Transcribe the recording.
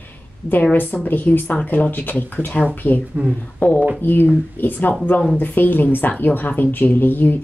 There is somebody who psychologically could help you. Or it's not wrong, the feelings that you're having, Julie.